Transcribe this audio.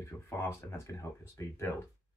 Feel fast, and that's going to help your speed build.